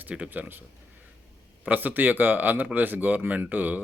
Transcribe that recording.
YouTube channel. ప్రస్తుత ఈ యొక్క ఆంధ్రప్రదేశ్ గవర్నమెంట్.